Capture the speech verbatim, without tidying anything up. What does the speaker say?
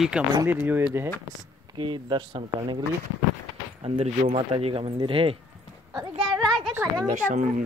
जी का मंदिर जो ये है, इसके दर्शन करने के लिए अंदर जो माता जी का मंदिर है, दर्शन।